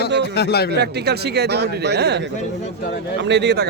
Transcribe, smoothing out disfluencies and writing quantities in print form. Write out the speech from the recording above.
Practical শিখাই দিব হ্যাঁ, আপনি এদিকে তাকান।